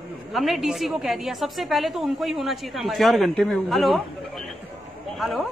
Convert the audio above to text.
हमने डीसी को कह दिया, सबसे पहले तो उनको ही होना चाहिए था हमारे। 4 घंटे में। Hello hello.